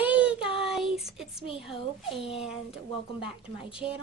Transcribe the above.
Hey guys, it's me Hope, and welcome back to my channel.